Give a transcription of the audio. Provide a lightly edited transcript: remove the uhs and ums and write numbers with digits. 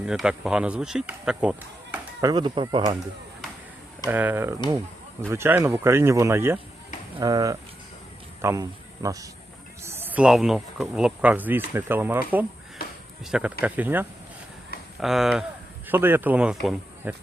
Не так погано звучить. Так от, з приводу пропаганди. Ну, звичайно, в Україні вона є. Там наш славно в лапках звісний телемарафон і всяка така фігня. Що дає телемарафон? Як